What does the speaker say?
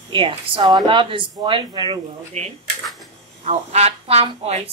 Yeah, so I'll allow this boil very well. Then I'll add palm oil.